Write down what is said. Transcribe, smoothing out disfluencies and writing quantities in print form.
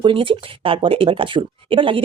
করে নিয়েছি। তারপরে এবার কাজ শুরু। এবার লাগিয়ে।